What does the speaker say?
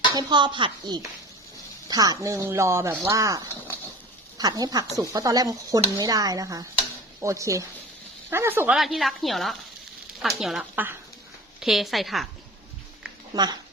ให้พ่อผัดอีก ถาดหนึ่งรอแบบว่า ผัดให้ผักสุกเพราะตอนแรกมันคนไม่ได้นะคะ โอเค น่าจะสุกแล้วล่ะที่รักเหี่ยวแล้ว ผักเหี่ยวแล้วปะ เทใส่ถาด มา